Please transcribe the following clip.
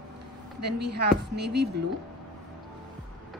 Then we have navy blue.